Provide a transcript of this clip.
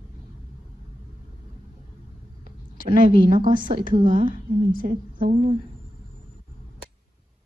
Chỗ này vì nó có sợi thừa nên mình sẽ giấu luôn.